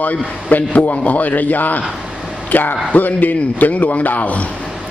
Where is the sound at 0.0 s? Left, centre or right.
Left.